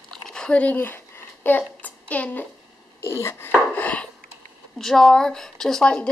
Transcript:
Putting it in a jar just like